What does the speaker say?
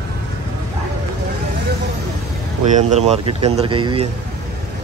वो ये अंदर मार्केट के अंदर गई हुई है।